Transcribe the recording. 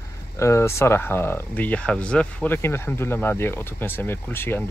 الصراحة ضيعها بزاف، ولكن الحمد لله مع ديال اوتوكوين سمير كلشي عنده.